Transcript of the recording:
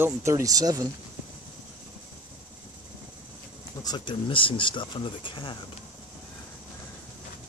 Built in 37. Looks like they're missing stuff under the cab.